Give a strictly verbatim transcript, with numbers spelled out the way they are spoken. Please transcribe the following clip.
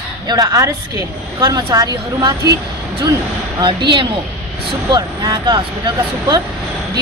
एउटा आरएसके कर्मचारीहरूमाथि जुन डिएमओ सुपर, यहाँका हस्पिटलका सुपर।